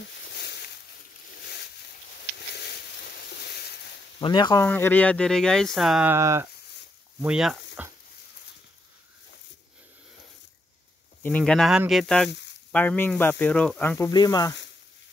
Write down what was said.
Muna akong area dire guys sa Muya. Ining ganahan kita farming ba, pero ang problema.